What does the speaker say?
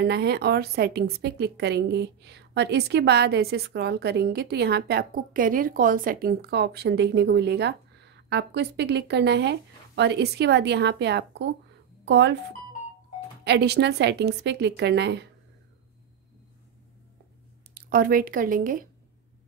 करना है और सेटिंग्स पे क्लिक करेंगे और इसके बाद ऐसे स्क्रॉल करेंगे तो यहाँ पे आपको career call settings का ऑप्शन देखने को मिलेगा। आपको इस पर क्लिक करना है और इसके बाद यहाँ पे आपको call additional settings पे क्लिक करना है और वेट कर लेंगे।